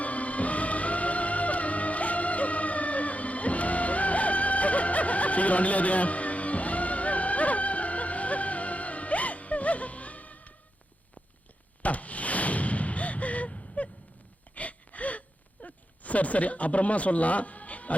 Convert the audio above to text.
சீக்கிரம் வண்டியில ஏத்துங்க. சரி சரி, அப்புறமா சொல்லலாம்.